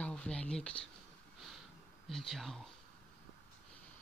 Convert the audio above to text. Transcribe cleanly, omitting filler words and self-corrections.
Wer liegt? Ciao.